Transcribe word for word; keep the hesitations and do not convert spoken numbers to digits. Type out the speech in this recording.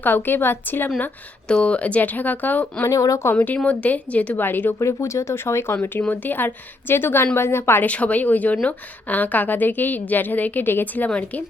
কাউকে পাচ্ছিলাম না। তো জ্যাঠা কাকাও মানে ওরা কমিটির মধ্যে, যেহেতু বাড়ির ওপরে পুজো তো সবাই কমিটির মধ্যেই, আর যেহেতু গান বাজনা পারে সবাই, ওই জন্য কাকাদেরকেই জ্যাঠাদেরকে ডেকেছিলাম আর কি।